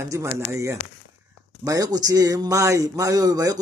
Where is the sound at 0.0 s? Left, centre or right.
Right.